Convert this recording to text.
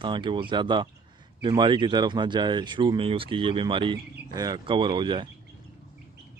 ताकि वो ज़्यादा बीमारी की तरफ ना जाए, शुरू में ही उसकी ये बीमारी कवर हो जाए।